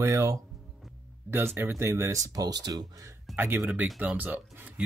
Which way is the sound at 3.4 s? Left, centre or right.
Right.